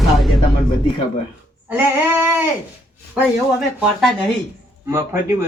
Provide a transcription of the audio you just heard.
આવે છે, તમને બધી ખબર. અલે એ ભાઈ, એવું અમે ખોરતા નહીં. મફતની.